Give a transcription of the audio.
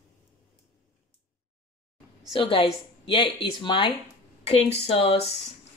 So guys, here is my cream sauce.